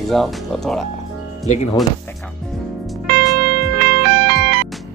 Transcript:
Exam तो थोड़ा, लेकिन हो जाता है काम।